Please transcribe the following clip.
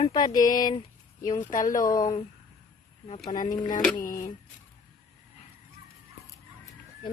Pa din yung talong na pananim namin. Yan.